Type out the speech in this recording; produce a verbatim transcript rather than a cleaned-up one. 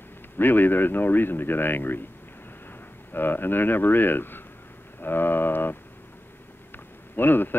Really, there's no reason to get angry, uh, and there never is. Uh, one of the